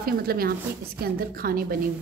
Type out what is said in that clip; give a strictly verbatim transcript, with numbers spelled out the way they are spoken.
मतलब यहाँ पे इसके अंदर खाने बने हुए।